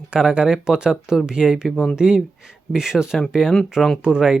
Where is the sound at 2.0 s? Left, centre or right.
Centre.